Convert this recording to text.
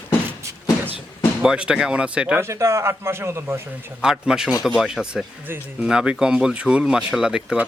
ঠিক আছে। বয়সটা কেমন আছে এটা? বয়স এটা 8 মাসের মতন বয়স হবে ইনশাআল্লাহ। 8 মাসের মতো বয়স আছে। জি জি। নাভি কম্বল ঝুল মাশাআল্লাহ দেখতে পাচ্ছেন।